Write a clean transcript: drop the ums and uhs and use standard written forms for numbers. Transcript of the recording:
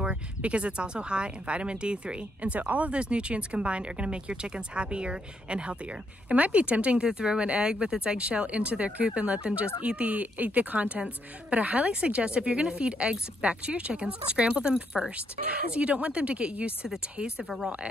Because it's also high in vitamin D3. And so all of those nutrients combined are going to make your chickens happier and healthier. It might be tempting to throw an egg with its eggshell into their coop and let them just eat the contents, but I highly suggest if you're going to feed eggs back to your chickens, scramble them first, because you don't want them to get used to the taste of a raw egg.